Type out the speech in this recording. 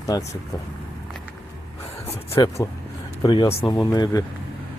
15 то тепло при ясному небі.